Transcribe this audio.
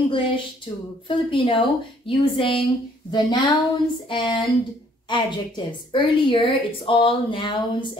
English to Filipino using the nouns and adjectives. Earlier, it's all nouns.